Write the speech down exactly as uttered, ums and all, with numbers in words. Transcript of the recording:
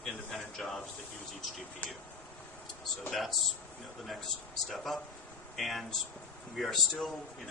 independent jobs that use each G P U. So that's you know, the next step up. And we are still, you